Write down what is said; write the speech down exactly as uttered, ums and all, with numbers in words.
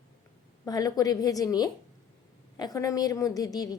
ভালো করে ভেজে নিয়ে এখন আমি এর মধ্যে দিয়ে দিচ্ছি।